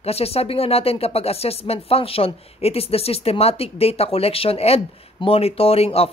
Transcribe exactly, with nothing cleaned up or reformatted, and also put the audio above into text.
Kasi sabi nga natin kapag assessment function, it is the systematic data collection and monitoring of.